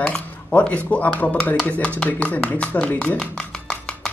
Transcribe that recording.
और इसको आप प्रॉपर तरीके से अच्छे तरीके से मिक्स कर लीजिए।